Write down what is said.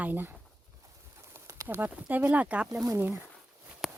นะ แต่ว่าได้เวลากลับแล้วมื้อนี้นะ